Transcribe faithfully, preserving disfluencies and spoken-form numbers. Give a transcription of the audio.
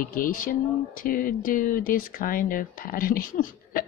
Obligation to do this kind of patterning.